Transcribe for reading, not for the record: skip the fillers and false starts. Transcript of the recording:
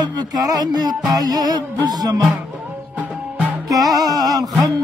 راني طايب بالجمر كان.